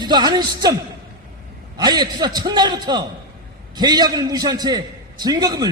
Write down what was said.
않은 시점, 아예 투자 첫날부터 계약을 무시한 채 증거금을.